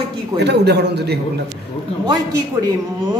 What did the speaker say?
কি কৰিম? এটা উদাহৰণ যদি মই কি কৰিম? মোৰ।